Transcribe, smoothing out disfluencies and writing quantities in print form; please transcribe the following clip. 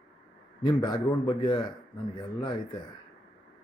ನಿಮ್ಮ ಬ್ಯಾಕ್ಗ್ರೌಂಡ್ ಬಗ್ಗೆ ನನಗೆಲ್ಲ ಐತೆ.